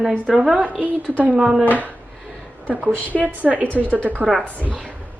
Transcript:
I zdrowe. I tutaj mamy taką świecę i coś do dekoracji.